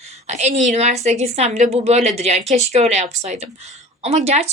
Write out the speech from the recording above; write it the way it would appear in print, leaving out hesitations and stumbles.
En iyi üniversiteye gitsem bile bu böyledir yani keşke öyle yapsaydım. Ama gerçekten.